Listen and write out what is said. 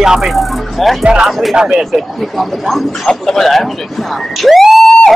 यहाँ पे है, यहाँ पे ऐसे। अब समझ आया मुझे।